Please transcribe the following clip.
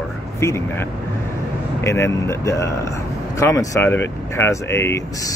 Feeding that. And then the common side of it has a